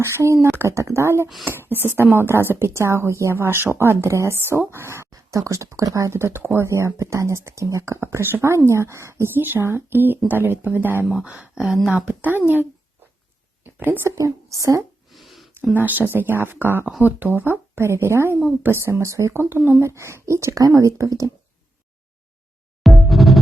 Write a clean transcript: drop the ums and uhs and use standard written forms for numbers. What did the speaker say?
Машина і так далі. І система одразу підтягує вашу адресу, також покриває додаткові питання з таким як проживання, їжа, і далі відповідаємо на питання. В принципі, все. Наша заявка готова. Перевіряємо, вписуємо свій контонумер і чекаємо відповіді.